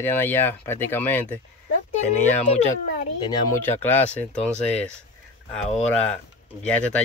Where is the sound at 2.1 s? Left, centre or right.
Left.